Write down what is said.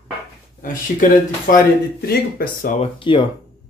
A xícara de farinha de trigo, pessoal, aqui, ó.